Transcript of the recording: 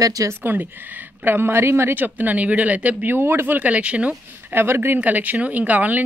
చేసుకోండి. మరీ మరీ చెప్తున్నాను, ఈ వీడియోలో అయితే beautiful collection, ever green collection. ఇంకా ఆన్లైన్.